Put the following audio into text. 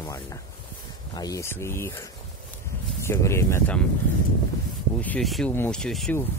Нормально. А если их все время там усюсю, мусюсю,